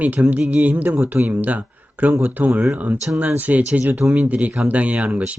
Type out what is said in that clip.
견디기 힘든 고통입니다. 그런 고통을 엄청난 수의 제주도민들이 감당해야 하는 것입니다.